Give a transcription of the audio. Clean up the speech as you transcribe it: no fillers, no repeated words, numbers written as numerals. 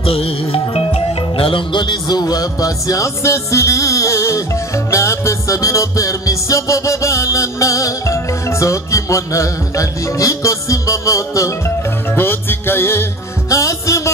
Nalongoli zuwa, patience esili ye, napesa bino permission mpo bobalana. Soki mwana alingi kosimba moto, botika ye asimba.